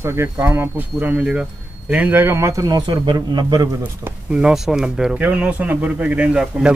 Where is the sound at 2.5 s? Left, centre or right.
Right.